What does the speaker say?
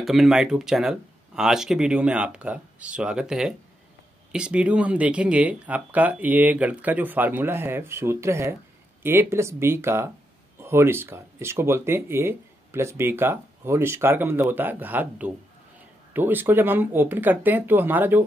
Welcome in my YouTube channel. आज के video में आपका स्वागत है। इस वीडियो में हम देखेंगे आपका ये गणित का जो फार्मूला है, सूत्र है a plus B का होल स्क्वायर। इसको बोलते हैं a plus B का होल स्क्वायर का मतलब होता है घात 2। तो इसको जब हम ओपन करते हैं तो हमारा जो